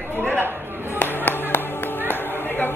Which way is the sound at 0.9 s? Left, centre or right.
Left.